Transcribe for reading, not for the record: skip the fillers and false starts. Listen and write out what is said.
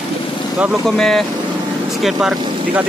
तो आप लोग को मैं स्केट पार्क दिखा।